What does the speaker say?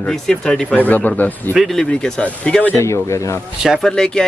जी, सिर्फ 3500 जबरदस्त जी, free delivery के साथ। ठीक है, सही हो गया जनाब। शेफर लेके।